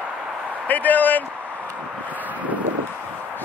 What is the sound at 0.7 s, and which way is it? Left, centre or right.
Speech, left.